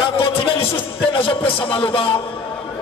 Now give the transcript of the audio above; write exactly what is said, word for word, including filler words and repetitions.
Nakontinue lisusu te, nazopesa maloba.